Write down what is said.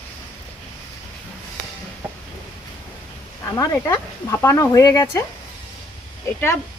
আমার এটা ভাপানো হয়ে গেছে। এটা।